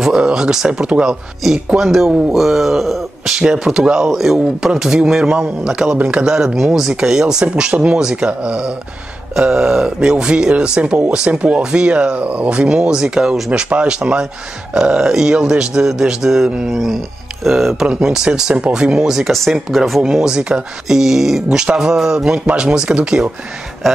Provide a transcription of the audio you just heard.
Regressei a Portugal. E quando eu cheguei a Portugal, eu, pronto, vi o meu irmão naquela brincadeira de música. Ele sempre gostou de música. Eu vi, sempre o ouvia, ouvi música, os meus pais também, e ele desde, pronto, muito cedo sempre ouviu música, sempre gravou música e gostava muito mais de música do que eu.